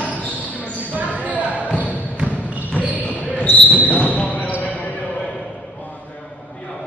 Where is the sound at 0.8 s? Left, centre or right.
Right.